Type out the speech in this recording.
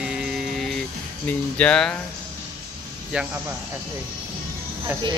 Ninja yang apa? SE.